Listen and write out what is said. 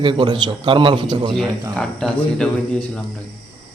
করেছো? কার মারফতে করেছো? যে কার্ডটা আছে এটা ওই দিয়েছিল আমরা।